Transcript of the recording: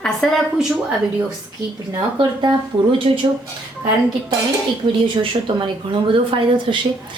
આશા રાખું છું આ વિડીયો સ્કીપ ન કરતા પૂરો જોજો, કારણ કે તમે એક વિડીયો જોશો તો મને ઘણો બધો ફાયદો થશે.